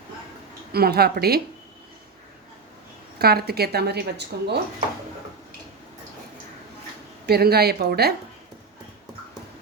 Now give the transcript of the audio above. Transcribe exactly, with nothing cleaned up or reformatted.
மிளகா பொடி காரத்துக்கு ஏற்ற மாதிரி வச்சுக்கோங்க. பெருங்காய பவுடர்.